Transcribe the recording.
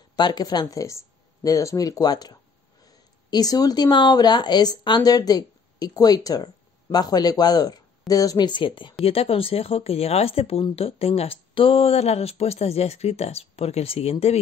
Parque Francés, de 2004. Y su última obra es Under the Equator, Bajo el Ecuador, de 2007. Yo te aconsejo que llegado a este punto tengas todas las respuestas ya escritas, porque el siguiente